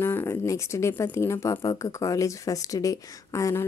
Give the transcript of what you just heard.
Next day பார்த்தீங்கன்னா பாப்பாவுக்கு college first day. அதனால்.